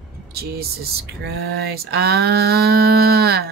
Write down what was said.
Jesus Christ. Ah.